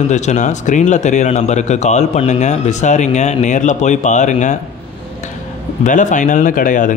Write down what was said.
இருந்துச்சுன்னா ஸ்க்ரீனில் தெரிகிற நம்பருக்கு கால் பண்ணுங்கள், விசாரிங்க, நேரில் போய் பாருங்கள். விலை ஃபைனல்னு கிடையாது.